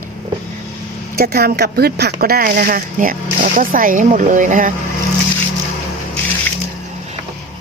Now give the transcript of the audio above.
จะทำกับพืชผักก็ได้นะคะ เนี่ยเราก็ใส่ให้หมดเลยนะคะ